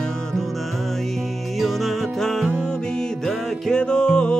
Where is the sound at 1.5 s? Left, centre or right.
Centre.